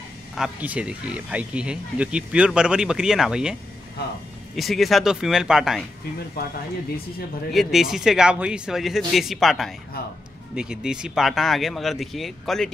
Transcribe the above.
आपकी से देखिए, ये भाई की है जो कि प्योर बरबरी बकरी है ना भाई ये? हाँ। इसी के साथ दो फीमेल पार्ट आए। फीमेल पार्ट आए, ये देसी से भरे ये देसी से गाब हुई, इस वजह से देसी पार्ट आए। हाँ। देखिए देसी पार्ट आ गए, मगर देखिए क्वालिटी।